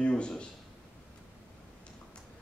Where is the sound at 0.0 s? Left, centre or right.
Centre.